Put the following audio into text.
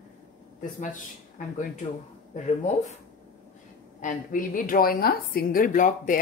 This much I'm going to remove, and we'll be drawing a single block there.